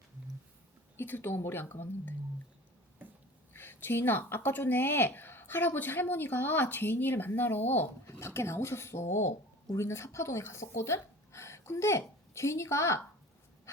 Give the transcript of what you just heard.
이틀 동안 머리 안 감았는데. 제인아, 아까 전에 할아버지 할머니가 제인이를 만나러 밖에 나오셨어. 우리는 사파동에 갔었거든? 근데 제인이가